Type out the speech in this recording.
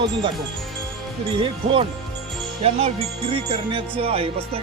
बाजून दाखव. तर हे खोंड त्यांना विक्री करण्याचं आहे. बसता.